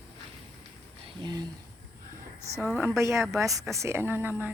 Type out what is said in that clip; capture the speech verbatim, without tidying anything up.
Ayan. So, ang bayabas kasi ano naman.